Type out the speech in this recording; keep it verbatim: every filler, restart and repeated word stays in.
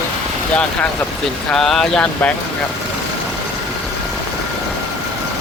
ย่านห้างสรรพสินค้า ย่านแบงค์ครับ